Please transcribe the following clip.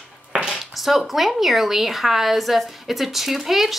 So Glamierle has, it's a 2-page